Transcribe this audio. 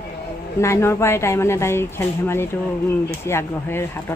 9ৰ পৰাই তাই খেল ধেমালিটো বেছি আগ্ৰহেৰে হাতত।